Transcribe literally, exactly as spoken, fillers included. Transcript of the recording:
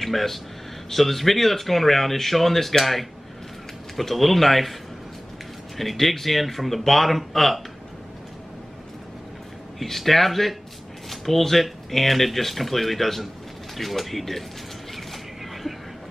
Mess. So this video that's going around is showing this guy with a little knife, and he digs in from the bottom up. He stabs it, pulls it, and it just completely doesn't do what he did.